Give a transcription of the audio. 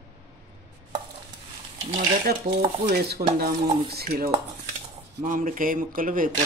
మొదట పోపు వేసుకుందాము మిక్సీలో. మామిడికాయ ముక్కలు.